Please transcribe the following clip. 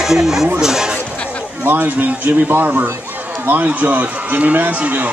Steve Woodard, linesman Jimmy Barber, line judge Jimmy Massingill.